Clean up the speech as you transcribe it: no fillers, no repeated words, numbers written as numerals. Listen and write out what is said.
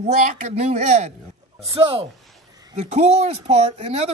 Rock a new head. So, the coolest part, another